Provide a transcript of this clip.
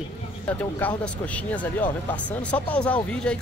Tem o carro das coxinhas ali, ó, vem passando. Só pausar o vídeo aí.